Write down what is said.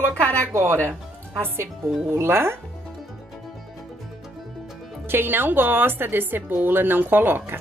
Vou colocar agora a cebola. Quem não gosta de cebola, não coloca.